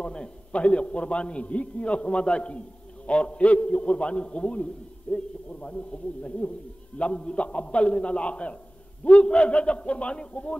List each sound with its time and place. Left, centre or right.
0.0 s a man's voice: centre